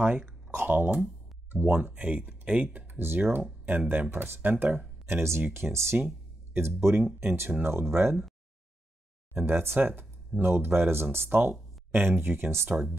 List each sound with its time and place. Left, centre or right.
0.0 s speech: right
5.0 s speech: right
9.3 s speech: right